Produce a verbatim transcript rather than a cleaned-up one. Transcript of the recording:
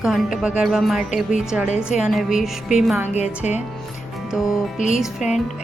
ઘંટ વગાડવા માટે બી ચડે છે અને વિશ બી માંગે છે. તો પ્લીઝ ફ્રેન્ડ.